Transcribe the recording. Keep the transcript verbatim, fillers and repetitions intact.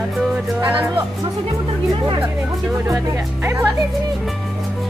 Satu, dua. Kanan dulu. Maksudnya muter gimana? Satu, dua, tiga. Ayo buatin sini.